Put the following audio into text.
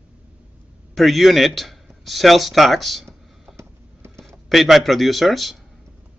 Per unit sales tax paid by producers.